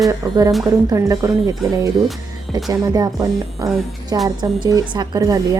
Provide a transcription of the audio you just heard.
गरम करून थंड करून घेतलेलं आहे दूध. त्याच्यामध्ये आपण 4 चमचे साखर घालूया.